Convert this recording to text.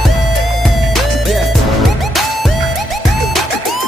Yeah.